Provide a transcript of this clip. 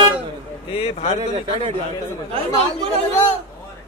ए बाहर।